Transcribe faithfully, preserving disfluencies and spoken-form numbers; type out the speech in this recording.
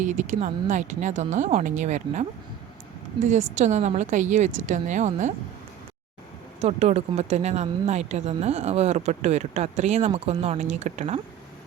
രീതിക്ക് നന്നായിട്ട് തന്നെ അതൊന്ന് ഉണങ്ങി വരണം. ഇത് ജസ്റ്റ് ഒന്ന് നമ്മൾ കയ്യെ വെച്ചിട്ട് തന്നെ ഒന്ന് തൊട്ട് കൊടുക്കുമ്പോൾ തന്നെ നന്നായിട്ട് അതൊന്ന് വേർപെട്ട് വരും കേട്ടോ. അത്രയും നമുക്കൊന്ന് ഉണങ്ങി കിട്ടണം.